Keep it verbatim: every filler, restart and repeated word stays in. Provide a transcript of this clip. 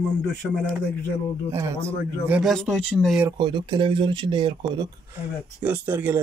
Döşemeler de güzel oldu. Evet. Tavanı da güzel oldu. Webasto için de yer koyduk. Televizyon için de yer koyduk. Evet. Göstergeler.